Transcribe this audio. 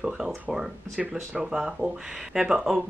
Veel geld voor een simpele stroopwafel. We hebben ook